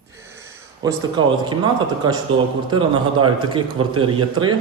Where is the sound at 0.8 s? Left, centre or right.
Centre.